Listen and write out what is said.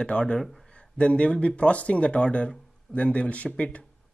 That order, then they will be processing that order, then they will ship it.